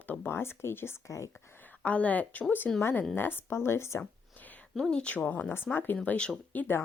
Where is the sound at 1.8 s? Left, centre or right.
Centre.